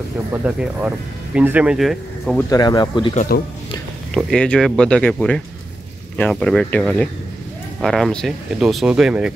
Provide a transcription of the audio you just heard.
बतख है और पिंजरे में जो है कबूतर है, मैं आपको दिखाता हूँ। तो ये जो है बतख है पूरे यहाँ पर बैठे वाले आराम से। ये दो सो गए मेरे।